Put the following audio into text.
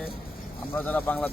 আমরা যারা বাংলাদেশ।